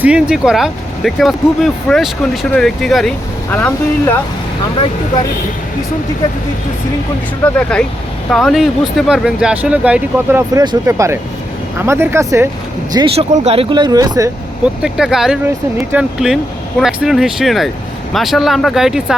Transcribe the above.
CNG করা। দেখতে পাচ্ছেন, খুবই ফ্রেশ কন্ডিশনের একটি গাড়ি। আলহামদুলিল্লাহ। আমরা একটু গাড়ির পিছন থেকে যদি একটু সিলিং কন্ডিশনটা দেখাই, তাহলেই বুঝতে পারবেন যে আসলে গাড়িটি কতটা ফ্রেশ হতে পারে। আমাদের কাছে যে সকল গাড়িগুলাই রয়েছে, প্রত্যেকটা গাড়ি রয়েছে neat and clean, কোনো অ্যাক্সিডেন্ট হিস্ট্রি নাই। মাশাল্লাহ। আমরা গাড়িটি